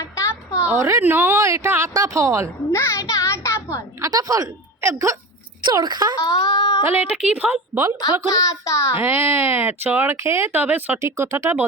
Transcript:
আটা ফল। আরে না, এটা আতা ফল। না, এটা আটা ফল। আতা ফল? চড় খা। তাহলে এটা কি ফল বল ভালো করে। আতা। হ্যাঁ, চড় খেয়ে তবে সঠিক কথাটা বল।